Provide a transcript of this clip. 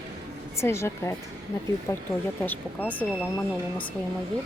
Цей жакет напівпальто я теж показувала в минулому своєму відео.